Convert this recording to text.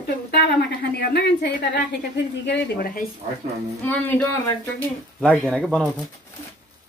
तावामा खाने गर्न कान्छ, यता राखेका फेरि झिकेर यतिबाट खाइस। मम्मी डर लाग्छ कि? लाग्दैन कि बनाउँछ।